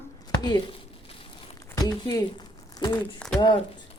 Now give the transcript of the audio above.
1, 2, 3, 4.